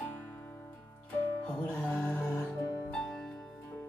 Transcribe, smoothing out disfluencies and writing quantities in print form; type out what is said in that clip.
ほら。